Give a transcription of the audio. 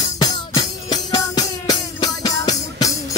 রঙের।